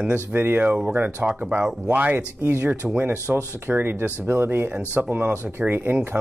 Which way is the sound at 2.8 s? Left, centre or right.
Centre.